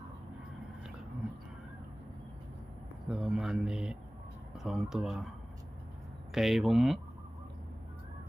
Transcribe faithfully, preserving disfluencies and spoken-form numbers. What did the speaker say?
ประมาณนี้ สองตัว ไก่ผม